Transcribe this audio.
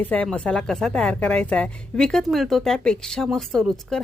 आहे, मसाला कसा तयार करायचा आहे, विकत मिळतो त्यापेक्षा मस्त रुचकर.